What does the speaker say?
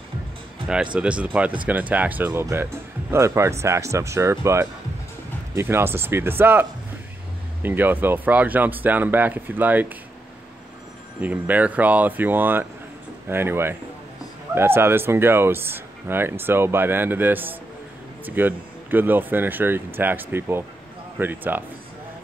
All right, so this is the part that's gonna tax her a little bit. The other part's taxed, I'm sure, but you can also speed this up. You can go with little frog jumps down and back if you'd like. You can bear crawl if you want. Anyway, that's how this one goes. All right, and so by the end of this, it's a good little finisher. You can tax people pretty tough.